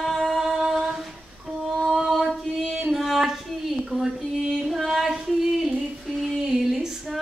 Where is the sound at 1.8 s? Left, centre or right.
Centre.